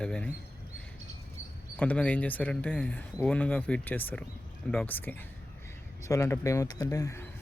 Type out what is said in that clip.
అవని. కొంతమంది ఏం చేస్తారంటే ఓన్గా ఫీడ్ చేస్తారు డాగ్స్కి. సో అలాంటప్పుడు ఏమవుతుందంటే.